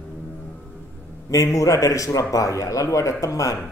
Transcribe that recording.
Meimura dari Surabaya, lalu ada teman.